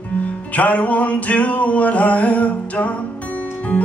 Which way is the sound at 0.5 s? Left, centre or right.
Left.